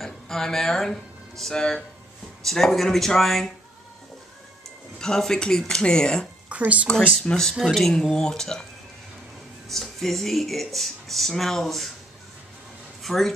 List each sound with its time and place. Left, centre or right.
0.0 s speech: centre
4.9 s speech: centre
6.5 s speech: right
7.2 s speech: centre
9.7 s speech: centre
13.0 s speech: centre